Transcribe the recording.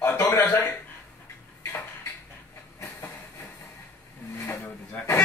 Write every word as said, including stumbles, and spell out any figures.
Uh, throw me that jacket. What you mean by that with the jacket?